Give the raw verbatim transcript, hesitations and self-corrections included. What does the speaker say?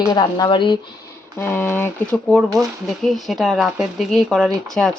রান্নাবাড়ি কিছু করব, দেখি সেটা রাতের দিকেই করার ইচ্ছা আছে।